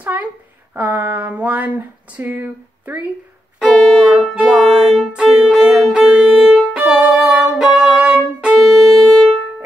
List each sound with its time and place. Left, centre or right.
0.0 s a woman's voice: centre
0.7 s a sound: right
3.5 s music: centre
6.5 s violin: centre
7.5 s music: centre